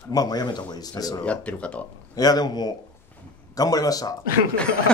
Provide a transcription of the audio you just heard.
まあまあやめた方がいいですね、それは。やってる方は。いやでももう頑張りました。